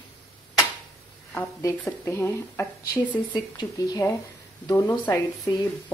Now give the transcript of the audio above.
आप देख सकते हैं अच्छे से सिक चुकी है, दोनों साइड से ये।